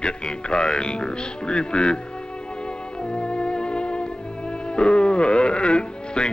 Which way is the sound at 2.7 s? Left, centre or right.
Left.